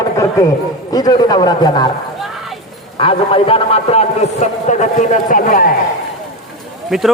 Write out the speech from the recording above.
करते ती जोडी नवरात येणार. आज मैदान मात्र अगदी संत गतीनं चालू आहे. मित्र.